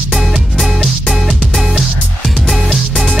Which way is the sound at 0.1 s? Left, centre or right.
Centre.